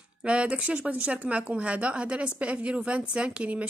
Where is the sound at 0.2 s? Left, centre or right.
Right.